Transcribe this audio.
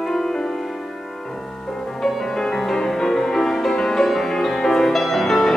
(no speech)